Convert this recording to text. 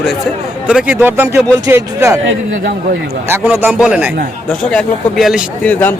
রয়েছে। তবে কি দরদাম কেউ বলছে এই দুটার? দাম কয়নি। এখনো দাম বলে নাই। দর্শক, 1,42,000 তিনি দাম।